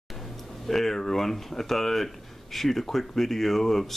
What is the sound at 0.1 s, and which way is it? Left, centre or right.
Speech, centre.